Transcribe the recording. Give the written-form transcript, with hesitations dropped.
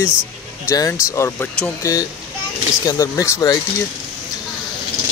Gents और बच्चों के इसके अंदर मिक्स वैरायटी है।